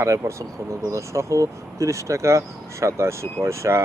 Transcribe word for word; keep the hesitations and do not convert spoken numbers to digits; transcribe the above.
আড়াই পার্সেন্ট প্রণোদনা সহ তিরিশ টাকা সাতাশি পয়সা।